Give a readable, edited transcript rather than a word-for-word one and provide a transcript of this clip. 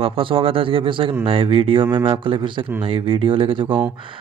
आपका स्वागत है आज के फिर से एक नए वीडियो में। मैं आपके लिए फिर से एक नई वीडियो लेके चुका हूँ।